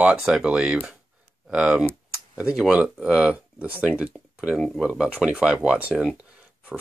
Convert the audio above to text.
Watts, I believe. I think you want this thing to put in, what, about 25 watts in for